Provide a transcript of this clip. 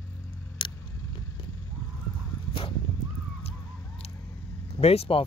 Baseball.